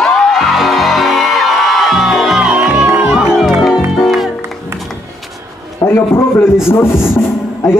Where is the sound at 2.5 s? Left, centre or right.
Right.